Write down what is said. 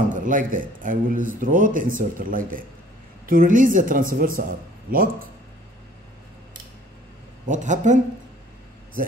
Like that. I will withdraw the inserter like that. To release the transverse arm, lock. What happened? The